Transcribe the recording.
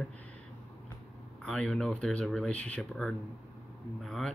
I don't even know if there's a relationship or not.